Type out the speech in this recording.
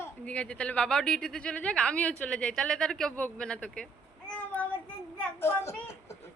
ঠিক আছে, তাহলে বাবাও ডিউটিতে চলে যাক, আমিও চলে যাই, তাহলে তার কেউ বকবে না তোকে। না বাবা, দেখো আমি।